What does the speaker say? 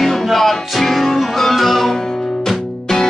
Not too alone.